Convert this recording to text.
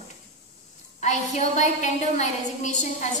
I hereby tender my resignation as